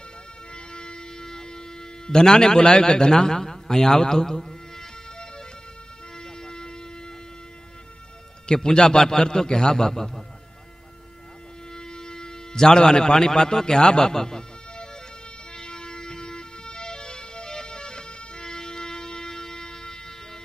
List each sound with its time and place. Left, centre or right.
0.5 s a sound: left
6.1 s music: left
8.6 s a man's voice: left
11.7 s a man's voice: left
15.5 s music: left